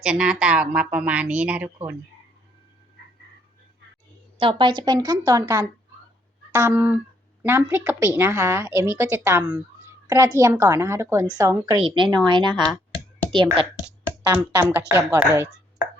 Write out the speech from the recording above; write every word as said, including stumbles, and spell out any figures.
จะหน้าตาออกมาประมาณนี้นะทุกคน ต่อไปจะเป็นขั้นตอนการ ตำน้ำพริกกะปินะคะ เอมี่ก็จะตำกระเทียมก่อนนะคะ ทุกคนสองกลีบน้อยๆนะคะ เตรียมกับตำตำกระเทียมก่อนเลย